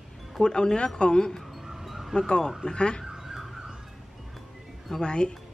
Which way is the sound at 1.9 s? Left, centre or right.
Centre.